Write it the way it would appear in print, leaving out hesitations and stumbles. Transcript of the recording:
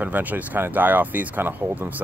and eventually just kind of die off. These kind of hold themselves.